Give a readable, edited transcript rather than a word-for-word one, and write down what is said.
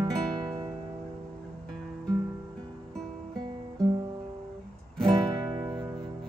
(no speech)